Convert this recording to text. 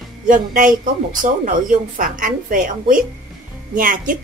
Gần đây có một số nội dung phản ánh về ông Quyết. Nhà chức.